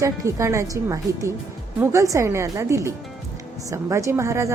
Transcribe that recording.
ठिकाणाची माहिती मुघल सैन्याला दिली. संभाजी महाराज.